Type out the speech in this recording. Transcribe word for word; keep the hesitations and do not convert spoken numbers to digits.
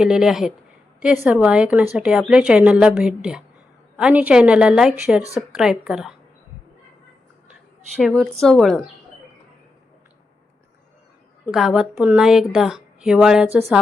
केलेले आहेत. ते सर्व ऐकण्यासाठी आपल्या चॅनलला भेट द्या आणि चॅनलला like, share, subscribe करा. शेवटचं वळण. गावात पुन्हा एकदा हिवाळ्याचं.